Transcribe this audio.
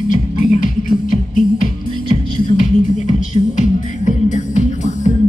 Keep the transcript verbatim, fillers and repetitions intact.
爱咬一口这苹果，这是聪明的爱生活，别人当你画。